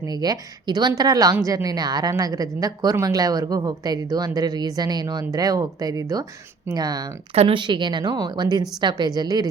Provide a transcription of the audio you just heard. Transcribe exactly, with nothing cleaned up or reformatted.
ಜರ್ನಿಗೆ ಇದು ಒಂಥರ ಲಾಂಗ್ ಜರ್ನಿನೇ. ಆರ್ ಆರ್ ನಗರದಿಂದ ಕೋರ್ಮಂಗ್ಲವರೆಗೂ ಹೋಗ್ತಾ ಇದ್ದಿದ್ದು. ಅಂದರೆ ರೀಸನ್ ಏನು ಅಂದರೆ, ಹೋಗ್ತಾ ಇದ್ದಿದ್ದು ಕನುಷಿಗೆ ನಾನು ಒಂದು ಇನ್ಸ್ಟಾ ಪೇಜಲ್ಲಿ.